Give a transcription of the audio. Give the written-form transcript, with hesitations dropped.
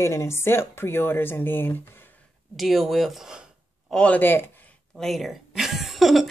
And accept pre-orders and then deal with all of that later.